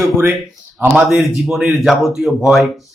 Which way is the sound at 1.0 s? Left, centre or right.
Centre.